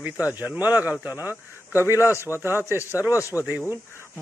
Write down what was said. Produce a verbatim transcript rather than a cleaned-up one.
कविता जन्माला घालताना कवीला स्वतःचे सर्वस्व देऊन.